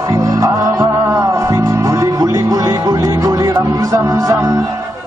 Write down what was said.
Arafi, Gulli, Gulli, Gulli, Gulli, Gulli, Ram, Sam, Sam.